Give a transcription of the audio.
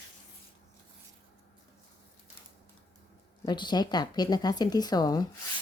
เราจะใช้กากเพชรนะคะ เส้นที่สอง